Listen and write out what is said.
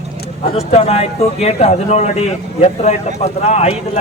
ಅನುಷ್ಠಾನ ಆಯ್ತು. ಗೇಟ್ 17 ಅಡಿ ಎತ್ತರ ಆಯ್ತಪ್ಪ ಅಂದ್ರ 5.